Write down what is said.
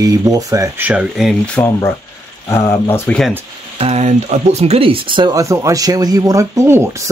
Warfare show in Farnborough last weekend, and I bought some goodies, so I thought I'd share with you what I bought.